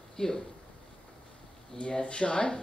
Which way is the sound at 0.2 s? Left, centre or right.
Centre.